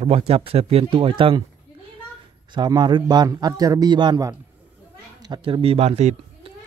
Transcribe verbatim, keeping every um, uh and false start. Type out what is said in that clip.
របស់ចាប់សេពៀនទូឲ្យតឹង สามารถรึดบานอัดจระบีบานบัด อัดจระบีบานติด។